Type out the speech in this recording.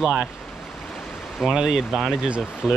Like, one of the advantages of